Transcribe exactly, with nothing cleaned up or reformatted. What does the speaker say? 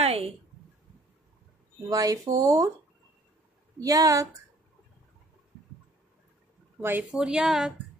Y. Y for yak. Y for yak.